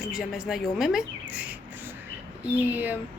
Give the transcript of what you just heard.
Друзями, знайомими. І.